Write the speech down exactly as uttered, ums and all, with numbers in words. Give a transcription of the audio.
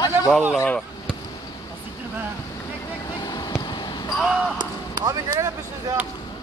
Vallahi bak. Abi neler yapıyorsunuz ya?